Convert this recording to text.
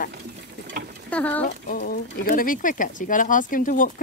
Uh-oh. You got to be quick, actually. You got to ask him to walk.